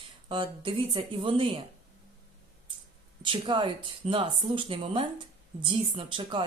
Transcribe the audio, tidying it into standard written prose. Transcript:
Дивіться, і вони чекають на слушний момент, дійсно чекають.